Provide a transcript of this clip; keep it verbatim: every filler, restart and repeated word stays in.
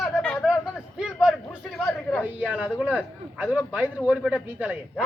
அதனால தான் ஸ்டீல் பாடி புருஷலி மாதிரி இருக்கிறேன். ஐயால அதுக்குள்ள அதுக்குள்ள பயந்துட்டு ஓடி போயிட்டா பீத்தாலையே.